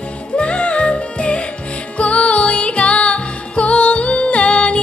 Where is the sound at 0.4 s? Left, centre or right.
Left.